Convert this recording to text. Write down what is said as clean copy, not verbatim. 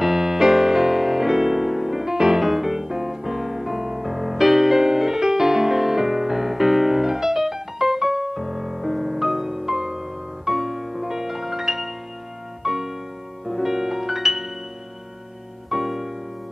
(no speech)